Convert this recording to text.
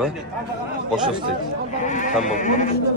Бошос дейт. Кам болуп калат дейт.